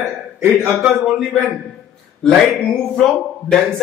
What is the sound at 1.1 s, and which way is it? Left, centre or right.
A man's voice, centre.